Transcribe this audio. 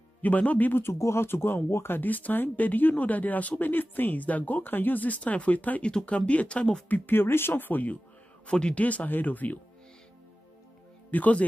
You might not be able to go out to go and work at this time, but do you know that there are so many things that God can use this time for a time? It can be a time of preparation for you for the days ahead of you. Because there